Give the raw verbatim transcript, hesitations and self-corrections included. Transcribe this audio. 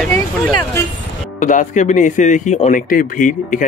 তো দাস ক্যাবিনে এসে দেখি অনেকটাই ভিড় এখানে।